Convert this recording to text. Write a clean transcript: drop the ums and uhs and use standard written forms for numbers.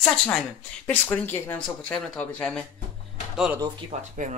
Zaczynajmy! Pierwsze składniki, jakie nam są potrzebne, to bierzemy do lodówki, patrzcie, powiem.